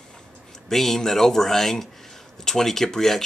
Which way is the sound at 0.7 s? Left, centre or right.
Centre.